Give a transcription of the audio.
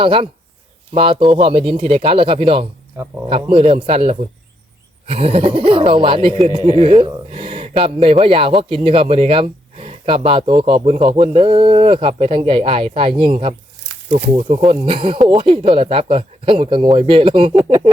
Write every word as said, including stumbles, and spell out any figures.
น้องครับ บาวโตพอไม่ดินที่ได้กันแล้วครับพี่น้อง ครับผม ครับมือเริ่มสั่นแล้วคุณ เราหวานนี่ขึ้น ครับในพ่อยาพ่อกินอยู่ครับวันนี้ครับ ครับบาวโตขอบบุญขอบคุณเด้อครับ ไปทางใหญ่อายซ้ายยิ่งครับสุขูสุคน โอ้ยโทรศัพท์ก็ทั้งหมดก็งอยเบี้ยลง